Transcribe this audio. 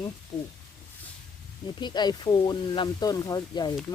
ปลูก นี่พริกไอโฟนลำต้นเขาใหญ่